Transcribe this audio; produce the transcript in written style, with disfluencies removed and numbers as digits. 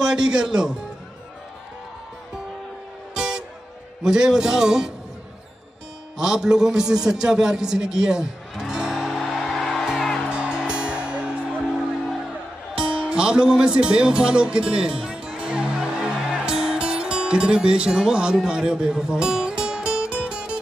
Party कर लो। मुझे बताओ, आप लोगों में से सच्चा प्यार किसी ने किया है? आप लोगों में से बेवफा लोग कितने हैं? कितने बेशरम हो, हाथ उठा रहे हो बेवफा हो।